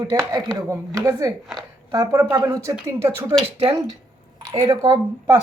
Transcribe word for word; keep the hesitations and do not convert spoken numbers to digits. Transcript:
দুইটা একই রকম, ঠিক আছে? তারপরে পাবেন হচ্ছে তিনটা ছোট স্ট্যান্ড, এরকম। পাঁচ।